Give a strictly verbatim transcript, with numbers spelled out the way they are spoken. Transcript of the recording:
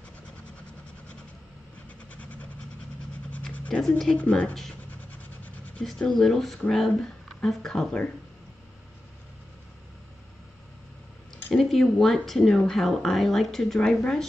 Doesn't take much, just a little scrub of color. And if you want to know how I like to dry brush,